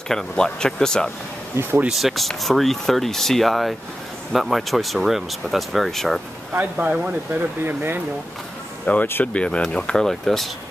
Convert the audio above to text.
Ken on the Block. Check this out. E46 330 Ci. Not my choice of rims, but that's very sharp. I'd buy one. It better be a manual. Oh, it should be a manual. Car like this.